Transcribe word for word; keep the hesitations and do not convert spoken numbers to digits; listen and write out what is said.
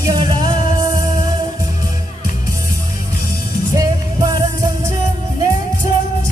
새파란 청춘 내 청춘.